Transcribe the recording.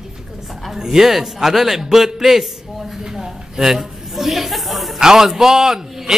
Yes, I don't like birthplace. And I was born.